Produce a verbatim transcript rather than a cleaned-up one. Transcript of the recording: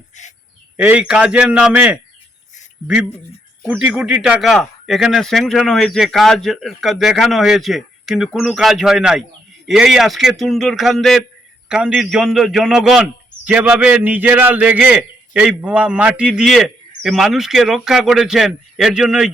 এই কাজের নামে বি- কোটি কোটি টাকা এখানে স্যাংশন হয়েছে, কাজ দেখানো হয়েছে, কিন্তু কোনো কাজ হয় নাই। এই আজকে তুন্দরখান্দের কান্দির জন- জনগণ যেভাবে নিজেরা লেগে এই মা- মাটি দিয়ে এই মানুষকে রক্ষা করেছেন, এর জন্য।